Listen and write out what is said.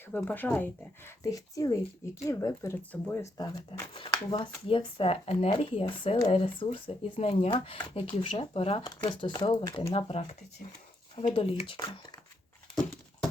Ви бажаєте, тих цілей, які ви перед собою ставите. У вас є все: енергія, сили, ресурси і знання, які вже пора застосовувати на практиці. Водолійчики.